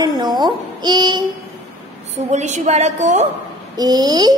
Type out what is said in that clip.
નો એ. શું બોલીશું બાળકો? એ.